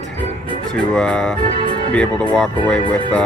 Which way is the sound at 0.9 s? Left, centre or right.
Centre.